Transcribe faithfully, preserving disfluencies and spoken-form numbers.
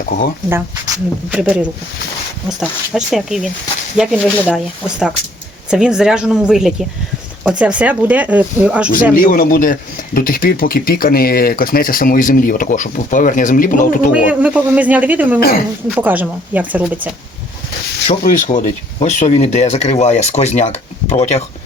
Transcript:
Кого? Да. Прибери руку. Ось так. Бачите, який він? Як він виглядає? Ось так. Це він в зарядженому вигляді. Оце все буде е, е, аж в У землі землю. Воно буде до тих пір, поки піка не коснеться самої землі. Отако, щоб поверхня землі була отут. Ну, ми, ми, по- ми зняли відео, ми покажемо, як це робиться. Що відбувається? Ось що він іде, закриває сквозняк, протяг.